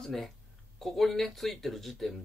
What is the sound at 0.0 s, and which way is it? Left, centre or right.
Speech, centre.